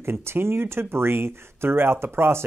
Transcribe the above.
Continue to breathe throughout the process.